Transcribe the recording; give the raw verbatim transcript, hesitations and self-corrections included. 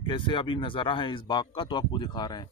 कैसे अभी नज़ारा है इस बाग का, तो आपको दिखा रहे हैं।